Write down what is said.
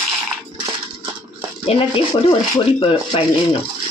எல்லாத்தையும் போட்டு ஒரு பொடி பண்ணிடணும்.